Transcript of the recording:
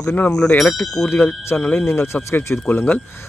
அப்படின்னா நம்மளுடைய எலக்ட்ரிக் ஊர்திகள் சேனலை நீங்கள் சப்ஸ்கிரைப் செய்து கொள்ளுங்கள்.